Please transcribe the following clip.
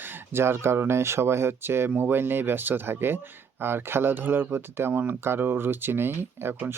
যার কারণে সবাই হচ্ছে মোবাইল নিয়েই ব্যস্ত থাকে। আর খেলাধুলার প্রতি তেমন কারো রুচি নেই এখন।